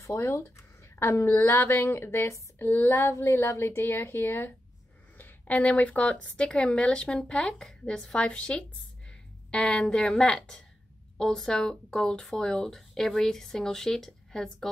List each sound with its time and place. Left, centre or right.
0.1 s a woman's voice: left; by 14.7 s centre